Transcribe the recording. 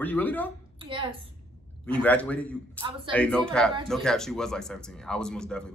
Were you really though? Yes. When you graduated, you. I was 17. Hey, no cap, no cap. She was like 17. I was most definitely.